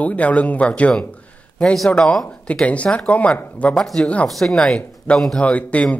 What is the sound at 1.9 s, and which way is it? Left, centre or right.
Speech, centre.